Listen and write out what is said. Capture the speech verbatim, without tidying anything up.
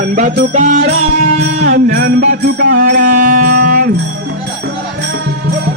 Dnyanba Tukaram, Dnyanba Tukaram.